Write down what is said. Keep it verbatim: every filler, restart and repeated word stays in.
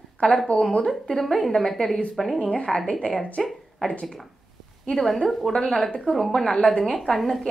Colour போகும்போது திரும்ப இந்த மெத்தட் யூஸ் பண்ணி நீங்கள் ஹேர் டை தயாரித்து அடிச்சுக்கலாம். இது வந்து உடல் நலத்துக்கு ரொம்ப நல்லதுங்க. கண்ணுக்கு.